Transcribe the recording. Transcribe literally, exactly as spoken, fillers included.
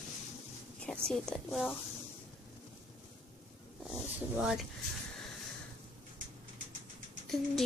Can't see it that well. This is Rod.